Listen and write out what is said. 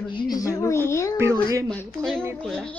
Pero de malo.